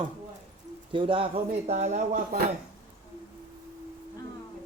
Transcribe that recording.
เทวดาเขาเมตตาแล้วว่าไป อ้าว